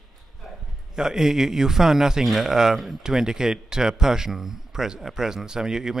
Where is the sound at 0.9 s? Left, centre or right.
Centre.